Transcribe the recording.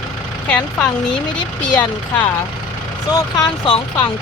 แขนฝั่งนี้ไม่ได้เปลี่ยนค่ะ โซ่ข้างสองฝั่ง